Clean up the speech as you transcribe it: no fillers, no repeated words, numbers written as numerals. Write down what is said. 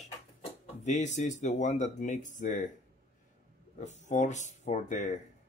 This is the one that makes the force for the